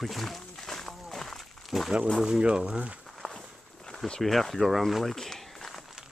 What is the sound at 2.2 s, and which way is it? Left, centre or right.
Speech, centre.